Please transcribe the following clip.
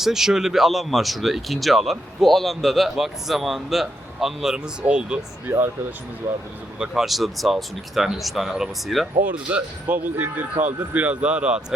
Şöyle bir alan var şurada, ikinci alan. Bu alanda da vakti zamanında anılarımız oldu. Bir arkadaşımız vardı, bizi burada karşıladı sağ olsun, iki tane üç tane arabasıyla. Orada da bavul indir kaldır biraz daha rahat.